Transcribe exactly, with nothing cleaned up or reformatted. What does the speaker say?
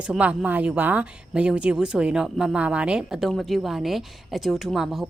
ဆိုမှမှာယူပါ။မယုံကြည်ဘူးဆိုရင်တော့မမှာပါနဲ့၊အသုံးမပြုပါနဲ့၊အကျိုးထူးမှာမဟုတ်။